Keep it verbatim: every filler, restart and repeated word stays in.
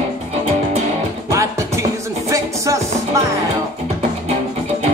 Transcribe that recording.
Wipe the tears and fix a smile.